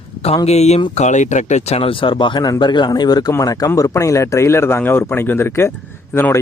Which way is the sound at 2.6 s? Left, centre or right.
Left.